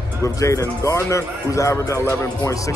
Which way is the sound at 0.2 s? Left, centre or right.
Left.